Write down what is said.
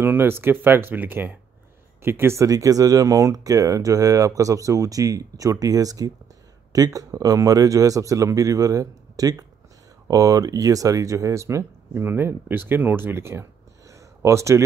इन्होंने इसके फैक्ट्स भी लिखे हैं कि किस तरीके से जो है माउंट के जो है आपका सबसे ऊंची चोटी है इसकी, ठीक। मरे जो है सबसे लंबी रिवर है, ठीक। और ये सारी जो है इसमें इन्होंने इसके नोट्स भी लिखे हैं। ऑस्ट्रेलिया।